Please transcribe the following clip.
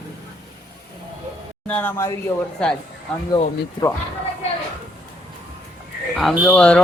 ઉનાળામાં આવી ગયો વરસાદ. આમ જો મિત્રો, આમ જો.